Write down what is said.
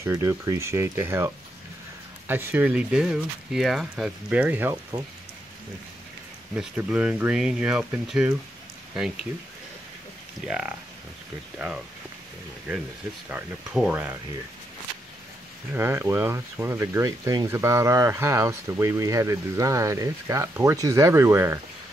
Sure do appreciate the help. I surely do. Yeah, that's very helpful. Mr. Blueandgreen, you helping too? Thank you. Yeah, that's good dog. Oh my goodness, it's starting to pour out here. All right, well, that's one of the great things about our house, the way we had it designed. It's got porches everywhere.